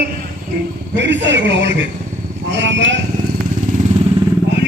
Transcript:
பெருசா இருக்கணும் உனக்கு. அதை நம்ம.